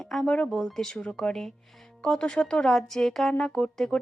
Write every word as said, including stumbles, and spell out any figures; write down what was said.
আবারও বলতে শুরু করে, কত শত রাত যে কান্না করতে করতে।